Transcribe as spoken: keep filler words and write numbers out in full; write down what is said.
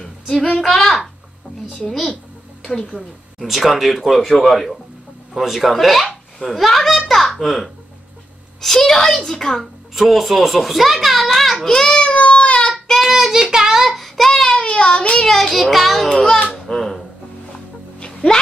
自分から練習に取り組む。時間でいうとこれ表があるよ。この時間で。これ？うん。わかった。うん。白い時間。そうそうそうそう。だから、ゲームをやってる時間、テレビを見る時間は、うん。